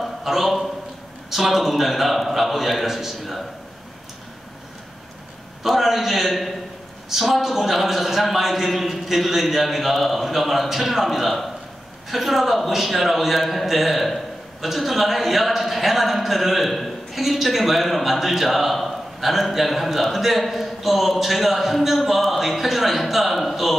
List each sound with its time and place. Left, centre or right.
0.0 s a sound: centre
1.3 s a man's voice: centre
5.6 s a man's voice: centre